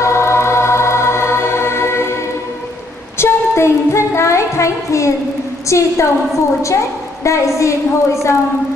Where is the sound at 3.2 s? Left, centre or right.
Left.